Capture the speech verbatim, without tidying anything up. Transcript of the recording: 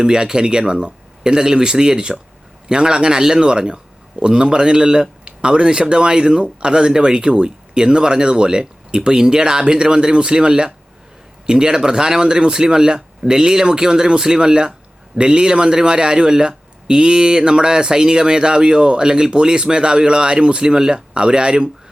വ്യാഖ്യാനിക്കാൻ വന്നോ? എന്തെങ്കിലും വിശദീകരിച്ചോ? ഞങ്ങൾ അങ്ങനെ അല്ലെന്ന് പറഞ്ഞോ? ഒന്നും പറഞ്ഞില്ലല്ലോ. അവർ നിശബ്ദമായിരുന്നു, അതതിന്റെ വഴിക്ക് പോയി എന്ന് പറഞ്ഞതുപോലെ ഇപ്പോൾ ഇന്ത്യയുടെ ആഭ്യന്തരമന്ത്രി മുസ്ലിമല്ല, ഇന്ത്യയുടെ പ്രധാനമന്ത്രി മുസ്ലിമല്ല, ഡൽഹിയിലെ മുഖ്യമന്ത്രി മുസ്ലിമല്ല, ഡൽഹിയിലെ മന്ത്രിമാരാരുമല്ല, ഈ നമ്മുടെ സൈനിക മേധാവിയോ അല്ലെങ്കിൽ പോലീസ് മേധാവികളോ ആരും മുസ്ലിമല്ല. അവരാരും.